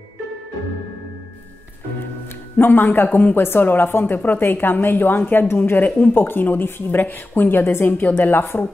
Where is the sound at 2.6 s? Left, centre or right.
Left.